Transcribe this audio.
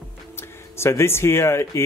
So this here